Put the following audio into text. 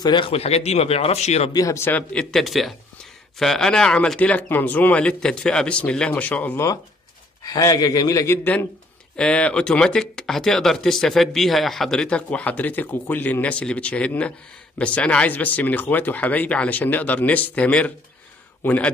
الفراخ والحاجات دي ما بيعرفش يربيها بسبب التدفئة. فأنا عملت لك منظومة للتدفئة، بسم الله ما شاء الله، حاجة جميلة جدا، اوتوماتيك، هتقدر تستفاد بيها يا حضرتك وحضرتك وكل الناس اللي بتشاهدنا. بس أنا عايز بس من اخواتي وحبايبي علشان نقدر نستمر ونقدم.